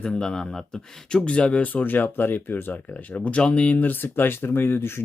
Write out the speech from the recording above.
Anlattım. Çok güzel böyle soru cevaplar yapıyoruz arkadaşlar. Bu canlı yayınları sıklaştırmayı da düşünüyorum.